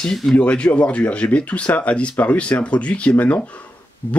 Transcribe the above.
Il aurait dû avoir du RGB, tout ça a disparu, c'est un produit qui est maintenant